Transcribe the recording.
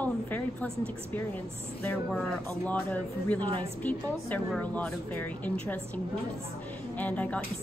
A very pleasant experience. There were a lot of really nice people, there were a lot of very interesting booths, and I got to